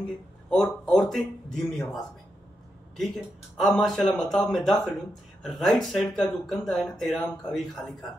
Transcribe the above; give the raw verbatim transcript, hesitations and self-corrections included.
और औरतें धीमी आवाज़ में, ठीक है। आप माशाल्लाह मताफ में दाखिल हूँ, राइट साइड का जो कंधा है ना एहराम का भी खाली कर।